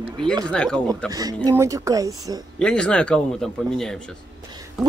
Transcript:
Я не знаю, кого мы там поменяем. Не матюкайся. Я не знаю, кого мы там поменяем сейчас.